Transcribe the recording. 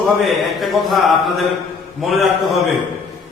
ভাবে একটা কথা আপনাদের মনে রাখতে হবে।